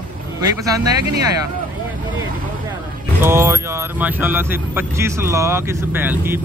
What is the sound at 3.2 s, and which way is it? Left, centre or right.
Speech, centre.